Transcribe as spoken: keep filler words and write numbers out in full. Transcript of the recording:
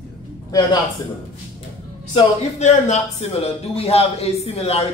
They're not similar. So if they're not similar, do we have a similarity?